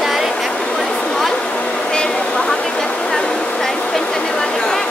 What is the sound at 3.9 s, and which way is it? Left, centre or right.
Vehicle, centre.